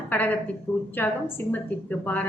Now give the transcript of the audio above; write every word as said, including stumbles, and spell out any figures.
கடகத்திற்கு உற்சாகம், சிம்மத்திற்கு பாராட்டு.